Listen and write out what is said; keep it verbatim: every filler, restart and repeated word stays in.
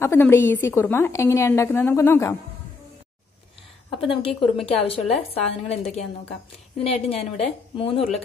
അപ്പോൾ നമ്മുടെ ഈസി കുറുമ എങ്ങനെയാണ് ഉണ്ടാക്കുന്നത് നമുക്ക് നോക്കാം. അപ്പോൾ നമുക്ക് ഈ കുറുമയ്ക്ക് ആവശ്യമുള്ള സാധനങ്ങൾ എന്തൊക്കെയാണെന്ന് നോക്കാം. ഇതിനായിട്ട് ഞാനിവിടെ മൂന്ന് ഉരുള